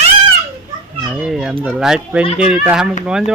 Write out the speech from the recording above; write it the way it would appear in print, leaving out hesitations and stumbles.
હા, એ આમ તો લાઈટ પેન કરી તો અમુક.